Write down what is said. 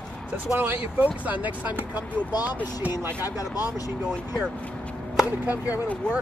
So that's what I want you to focus on next time you come to a ball machine. Like I've got a ball machine going here. I'm going to come here, I'm going to work.